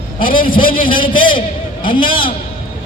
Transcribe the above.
ఆ రోజు ఫోన్ చేసి అడిగితే, అన్నా.